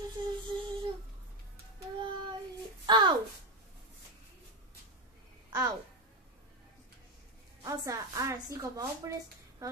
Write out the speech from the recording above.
Au. Au. Vamos a, ahora sí como hombres.